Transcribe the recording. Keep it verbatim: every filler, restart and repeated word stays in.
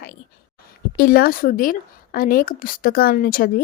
ఇలా సుధీర్ అనేక పుస్తకాలను చదివి.